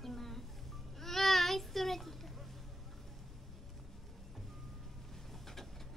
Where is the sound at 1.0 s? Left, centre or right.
Centre.